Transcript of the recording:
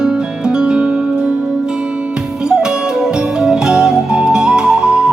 (no speech)